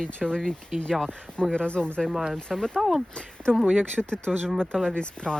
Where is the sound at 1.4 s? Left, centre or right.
Left.